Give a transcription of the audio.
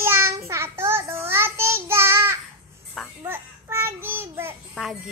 Yang 1, 2, 3. Pagi. Pagi.